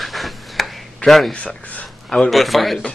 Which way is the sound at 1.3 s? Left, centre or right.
Left.